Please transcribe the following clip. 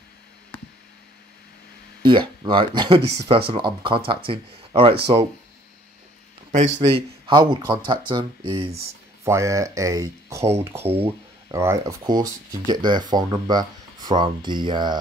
Yeah, right. This is the person I'm contacting. All right, so basically how I would contact them is via a cold call. All right, of course, you can get their phone number from the